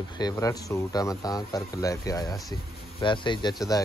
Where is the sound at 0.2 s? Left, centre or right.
Centre.